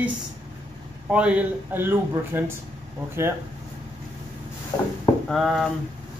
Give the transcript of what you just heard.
Grease, oil and lubricant, okay.